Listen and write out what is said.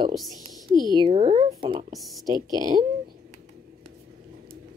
Goes here, if I'm not mistaken.